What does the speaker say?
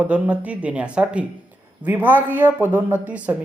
पदोन्नती देण्यासाठी विभागीय पदोन्नती समिती.